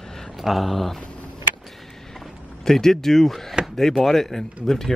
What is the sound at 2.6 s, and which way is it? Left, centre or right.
Speech, centre.